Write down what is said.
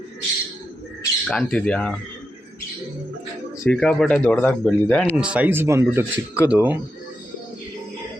ಕಾಣ್ತಿದ್ಯಾ? ಸಿಕ್ಕಾಪಟ್ಟೆ ದೊಡ್ಡದಾಗಿ ಬೆಳೆದಿದೆ. ಆ್ಯಂಡ್ ಸೈಜ್ ಬಂದ್ಬಿಟ್ಟು ಚಿಕ್ಕದು.